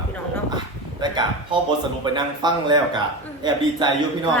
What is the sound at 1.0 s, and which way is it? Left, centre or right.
A man's voice, centre.